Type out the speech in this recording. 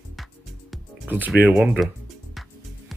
Good to be a Wanderer.